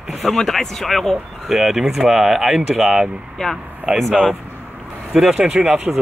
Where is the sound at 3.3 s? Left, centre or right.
Centre.